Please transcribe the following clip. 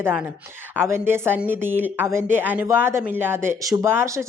അവന്റെ സന്നിധിയിൽ അവന്റെ അനുവാദമില്ലാതെ ശുപാർശ.